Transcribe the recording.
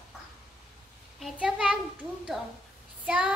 It's about doodle. So.